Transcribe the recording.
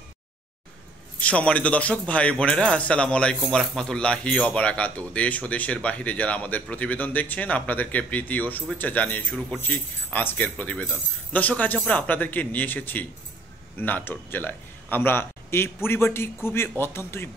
সম্মানিত দর্শক ভাই বোনেরা, আসসালামু আলাইকুম রহমতুল্লাহি ওবারাকাতু। দেশ ও দেশের বাহিরে যারা আমাদের প্রতিবেদন দেখছেন, আপনাদেরকে প্রীতি ও শুভেচ্ছা জানিয়ে শুরু করছি আজকের প্রতিবেদন। দর্শক, আজ আমরা আপনাদেরকে নিয়ে এসেছি নাটোর জেলায়। আমরা এই পরিবারটি খুবই অত্যন্তই